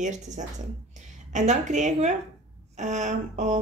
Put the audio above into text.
Neer te zetten. En dan krijgen we om